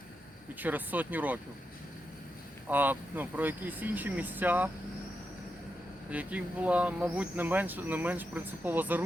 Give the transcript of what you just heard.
І через сотні років. А, ну, про якісь інші місця, в яких була, мабуть, не менш принципова заруба.